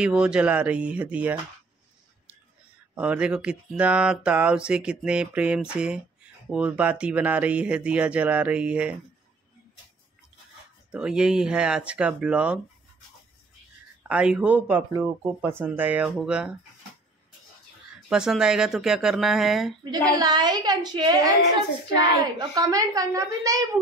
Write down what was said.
वो जला रही है दिया। और देखो कितना ताव से, कितने प्रेम से वो बाती बना रही है, दिया जला रही है। तो यही है आज का blog. I hope आप लोगों को पसंद आया होगा। पसंद आएगा तो क्या करना है? Video को like and share and subscribe और कमेंट करना भी नहीं।